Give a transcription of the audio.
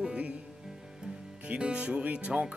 Qui nous sourit encore.